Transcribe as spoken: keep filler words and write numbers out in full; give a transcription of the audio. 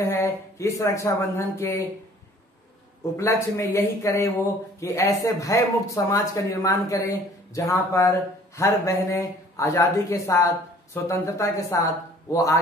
है कि इस रक्षाबंधन के उपलक्ष्य में यही करे वो कि ऐसे भय मुक्त समाज का निर्माण करें जहां पर हर बहनें आजादी के साथ, स्वतंत्रता के साथ वो।